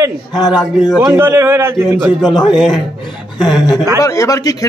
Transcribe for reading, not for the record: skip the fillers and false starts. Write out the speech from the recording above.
হ্যাঁ, রাজনীতি। কোন দলের হয়ে রাজনীতি? টিএমসি দল হয়ে। এবার কি?